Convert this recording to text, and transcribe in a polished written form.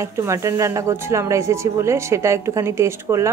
একটু মাটন রান্না করছিল আমরা এসেছি বলে, সেটা একটুখানি টেস্ট করলাম।